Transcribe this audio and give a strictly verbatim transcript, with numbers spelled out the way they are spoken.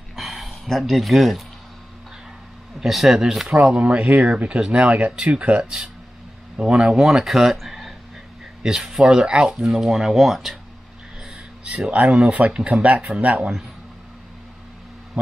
That did good. Like I said, there's a problem right here because now I got two cuts. The one I want to cut is farther out than the one I want. So I don't know if I can come back from that one.